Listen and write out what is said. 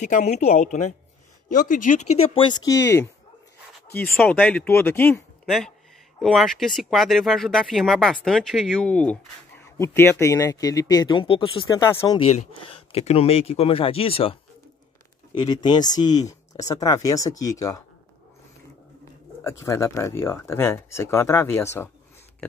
Ficar muito alto, né? Eu acredito que depois que soldar ele todo aqui, né? Eu acho que esse quadro aí vai ajudar a firmar bastante aí o teto aí, né? Que ele perdeu um pouco a sustentação dele. Porque aqui no meio, aqui, como eu já disse, ó, ele tem essa travessa aqui, ó. Aqui vai dar pra ver, ó. Tá vendo? Isso aqui é uma travessa, ó. Que é